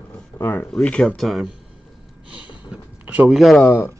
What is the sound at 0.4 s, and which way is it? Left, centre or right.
Speech, left.